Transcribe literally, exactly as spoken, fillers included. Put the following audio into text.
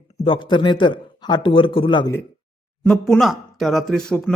डॉक्टरने तर हात वर करू लागले. मग पुन्हा त्या रात्री स्वप्न.